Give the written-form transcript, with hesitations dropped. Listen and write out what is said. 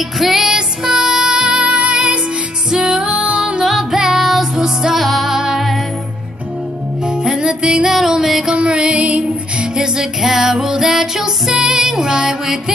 Christmas, soon the bells will start. And the thing that'll make 'em ring is a carol that you'll sing right within.